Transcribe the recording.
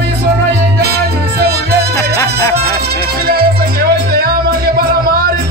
Hizo no hay engaño y sé muy bien que ya te vas. Dile a ese que hoy te ama, que para amar.